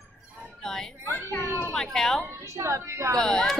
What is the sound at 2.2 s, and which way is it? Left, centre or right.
Speech, right.